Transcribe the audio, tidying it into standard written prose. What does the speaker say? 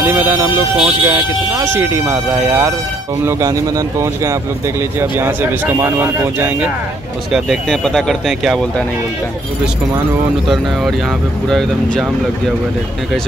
गांधी मैदान हम लोग पहुंच गए हैं। कितना सीटी मार रहा है यार। तो हम लोग गांधी मैदान पहुंच गए हैं, आप लोग देख लीजिए। अब यहाँ से बिस्कोमान भवन पहुंच जाएंगे, उसके बाद देखते हैं, पता करते हैं क्या बोलता है नहीं बोलता है। तो बिस्कोमान भवन उतरना है और यहाँ पे पूरा एकदम जाम लग गया हुआ है। देखते हैं कैसे।